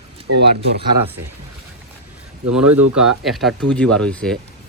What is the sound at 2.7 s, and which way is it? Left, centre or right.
Speech, right.